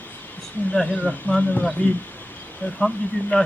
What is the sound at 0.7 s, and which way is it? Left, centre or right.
Speech, centre.